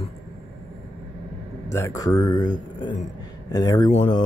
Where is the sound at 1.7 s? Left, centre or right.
Centre.